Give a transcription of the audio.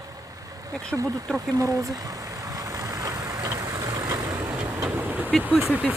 Якщо будуть трохи морози. Підписуйтесь.